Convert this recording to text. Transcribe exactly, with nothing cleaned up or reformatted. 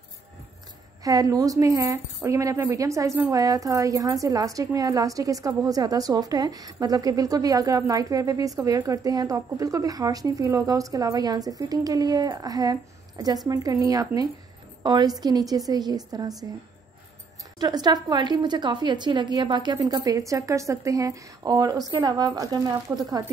है, लूज़ में है। और ये मैंने अपना मीडियम साइज़ मंगवाया था। यहाँ से इलास्टिक में है, इलास्टिक इसका बहुत ज़्यादा सॉफ्ट है, मतलब कि बिल्कुल भी अगर आप नाइट वेयर पे भी इसको वेयर करते हैं तो आपको बिल्कुल भी हार्श नहीं फील होगा। उसके अलावा यहाँ से फिटिंग के लिए है, एडजस्टमेंट करनी है आपने। और इसके नीचे से ये इस तरह से है। स्टफ़ क्वालिटी मुझे काफ़ी अच्छी लगी है। बाकी आप इनका पेज चेक कर सकते हैं। और उसके अलावा अगर मैं आपको दिखाती।